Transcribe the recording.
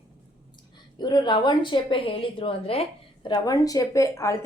ಇವರು ರೌಂಡ್ ಶೇಪೇ ಹೇಳಿದರು ಅಂದರೆ ರೌಂಡ್ ಶೇಪೇ ಅಳತೆ.